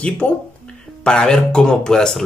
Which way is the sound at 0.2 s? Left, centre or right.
Left.